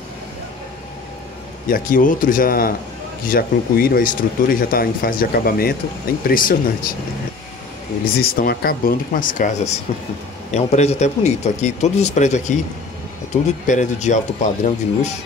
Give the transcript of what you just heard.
E aqui outros que já concluíram a estrutura e já está em fase de acabamento. É impressionante. Eles estão acabando com as casas. É um prédio até bonito aqui. Todos os prédios aqui, é tudo prédio de alto padrão, de luxo.